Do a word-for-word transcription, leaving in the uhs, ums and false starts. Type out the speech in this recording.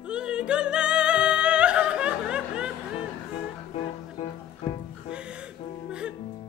Rigoler.